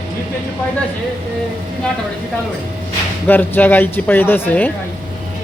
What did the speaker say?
ही त्याची पैदाश आहे, ते 3 आठवड्याची कालवड आहे. घरच्या गाईची पैदास आहे.